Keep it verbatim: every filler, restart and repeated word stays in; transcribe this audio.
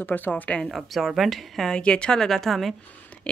Super soft and absorbent. ये अच्छा लगा था हमें।